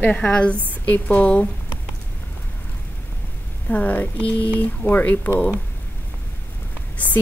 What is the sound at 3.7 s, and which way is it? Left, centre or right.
A woman's voice, left.